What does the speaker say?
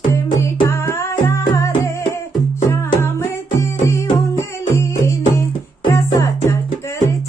मिटाया रे श्याम तेरी उंगली ने, कैसा चक्कर।